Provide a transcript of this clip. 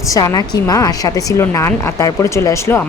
চানা কিমা, আর সাথে ছিল নান, আর তারপরে চলে আসলো।